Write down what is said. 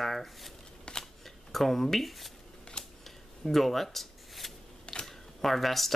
Combi, Golett, Larvesta.